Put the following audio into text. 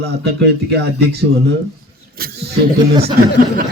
आता कळते की अध्यक्ष होणं सोपं नसतं.